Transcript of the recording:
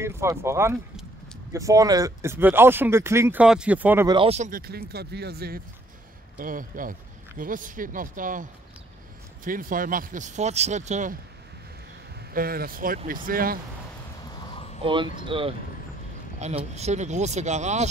Jeden Fall voran. Hier vorne, es wird auch schon geklinkert. Hier vorne wird auch schon geklinkert, wie ihr seht. Ja, Gerüst steht noch da. Auf jeden Fall macht es Fortschritte. Das freut mich sehr. Und eine schöne große Garage.